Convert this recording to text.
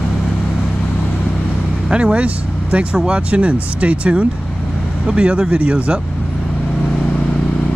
Anyways, thanks for watching and stay tuned. There'll be other videos up.